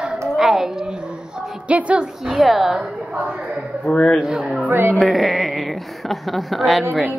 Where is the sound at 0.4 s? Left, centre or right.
Centre.